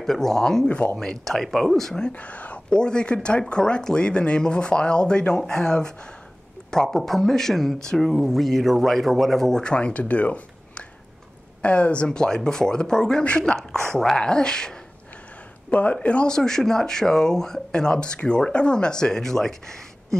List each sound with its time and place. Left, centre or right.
0.0 s speech: centre
0.7 s speech: left
1.0 s speech: centre
2.0 s speech: left
2.7 s speech: centre
9.6 s speech: centre
15.7 s speech: left
16.3 s speech: centre